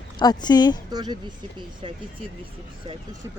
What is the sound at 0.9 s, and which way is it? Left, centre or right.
Speech, centre.